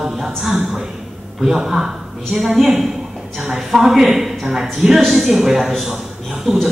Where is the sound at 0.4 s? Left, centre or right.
Centre.